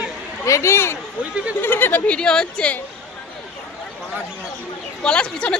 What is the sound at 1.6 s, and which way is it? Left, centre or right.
Speech, left.